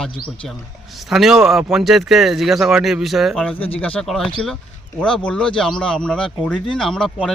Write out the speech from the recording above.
সাহায্য করছি আমরা। স্থানীয় পঞ্চায়েতকে জিজ্ঞাসা করেনি এ বিষয়ে? পাড়াকে জিজ্ঞাসা করা হয়েছিল, ওরা বললো যে আপনারা করে নিন, আমরা পরে।